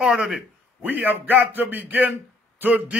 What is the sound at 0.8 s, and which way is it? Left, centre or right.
Speech, right.